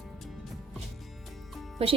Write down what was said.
പക്ഷേ.